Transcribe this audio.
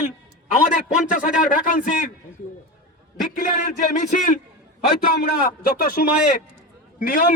আমাদের 50,000 ভ্যাকান্সির ডিক্লেয়ারের যে মিছিল, হয়তো আমরা যত সময়ে নিয়ম।